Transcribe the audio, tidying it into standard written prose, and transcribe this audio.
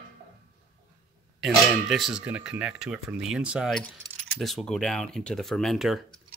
And then this is going to connect to it from the inside. This will go down into the fermenter.